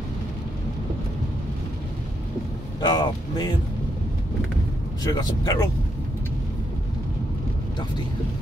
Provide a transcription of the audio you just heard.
Oh man, should have got some petrol. Dafty.